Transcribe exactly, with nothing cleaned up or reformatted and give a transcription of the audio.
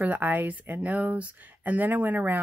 For the eyes and nose. And then I went around.